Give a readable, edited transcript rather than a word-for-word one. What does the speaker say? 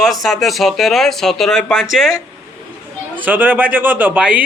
10 7 17, 17 5, 17 5 কত? 22।